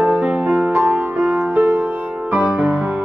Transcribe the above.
(no speech)